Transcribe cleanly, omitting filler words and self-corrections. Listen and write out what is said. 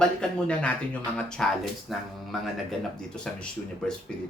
Balikan muna natin yung mga challenge ng mga naganap dito sa Miss Universe Philippines.